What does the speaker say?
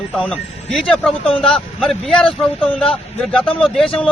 అడుగుతా ఉన్నాం. బీజేపీ ప్రభుత్వం ఉందా, మరి బీఆర్ఎస్ ప్రభుత్వం ఉందా? మీరు గతంలో దేశంలో